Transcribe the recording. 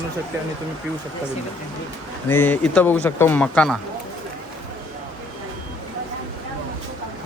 शकते आणि तुम्ही पिऊ शकता बिनधास्त. आणि इथं बघू शकतो मकाना.